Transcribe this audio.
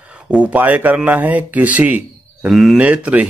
उपाय करना है, किसी नेत्र।